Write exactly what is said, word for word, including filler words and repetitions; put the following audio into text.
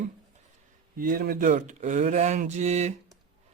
yirmi dört öğrenci.